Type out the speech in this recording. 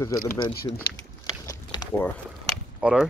That I mentioned, or other.